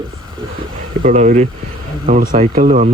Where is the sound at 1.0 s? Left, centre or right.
Right.